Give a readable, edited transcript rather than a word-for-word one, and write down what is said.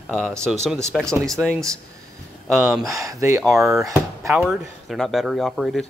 So some of the specs on these things, they are powered. They're not battery operated.